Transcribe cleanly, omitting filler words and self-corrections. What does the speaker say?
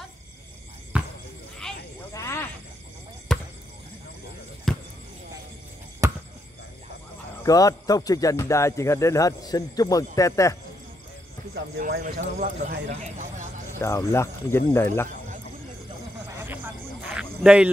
Kết thúc chương trình đài truyền hình đến hết. Xin chúc mừng Te Te. Chú cầm về quay mà sao không lắc được hay đó. Sao lắc, dính này lắc. Đây.